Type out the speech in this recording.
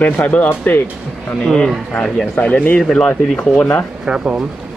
เป็น fiber optic ตอนนี้เขียนใส่เลนนี่เป็นรอยซิลิโคนนะ ครับผม